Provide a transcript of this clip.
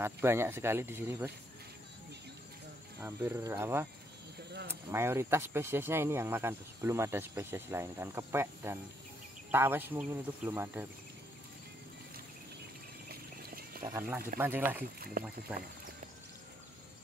Banyak sekali di sini, Bos. Hampir apa? Mayoritas spesiesnya ini yang makan, Bos. Belum ada spesies lain kan, kepek dan tawes mungkin itu belum ada, Bos. Kita akan lanjut mancing lagi, masih banyak.